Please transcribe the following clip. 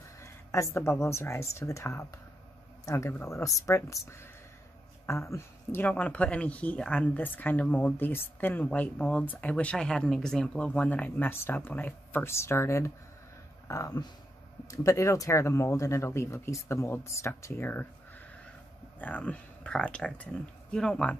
As the bubbles rise to the top, I'll give it a little spritz. You don't want to put any heat on this kind of mold, these thin white molds. I wish I had an example of one that I messed up when I first started. But it'll tear the mold and it'll leave a piece of the mold stuck to your project, and you don't want